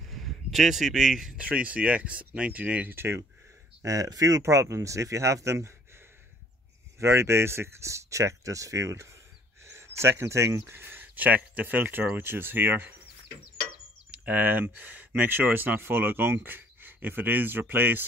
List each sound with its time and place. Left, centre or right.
0.1 s speech: centre; by 3.2 s right
3.8 s speech: right
4.4 s speech: right
7.0 s speech: right
14.1 s speech: right